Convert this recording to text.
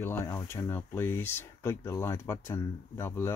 You like our channel, please click the like button down below.